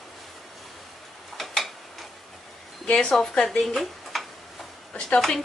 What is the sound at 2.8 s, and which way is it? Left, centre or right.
Speech, left.